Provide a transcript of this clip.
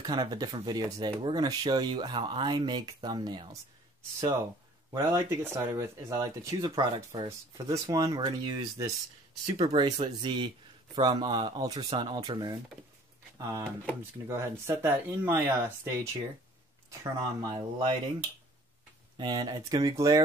Kind of a different video today. We're going to show you how I make thumbnails. So, what I like to get started with is I like to choose a product first. For this one, we're going to use this Super Bracelet Z from Ultra Sun, Ultra Moon. I'm just going to go ahead and set that in my stage here. Turn on my lighting. And it's going to be glare.